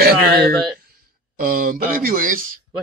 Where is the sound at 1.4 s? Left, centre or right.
Right.